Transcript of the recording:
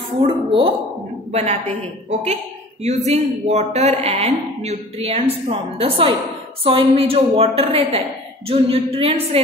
Food वो बनाते हैं। Okay, using water and nutrients from the soil. Soil में जो वाटर रहता है, जो न्यूट्रिएंट्स।